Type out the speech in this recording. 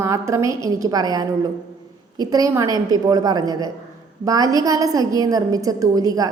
മാത്രമേ എനിക്ക് പറയാനുള്ളൂ. ഇത്രയുമാണ് MP Paul പറഞ്ഞത്. ബാല്യകാല സഖിയെ നിർമ്മിച്ച തൂലിക.